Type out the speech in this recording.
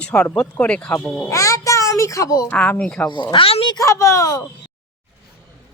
শরবত করে খাবো। হ্যাঁ, আমি খাবো। আমি খাবো। আমি খাবো।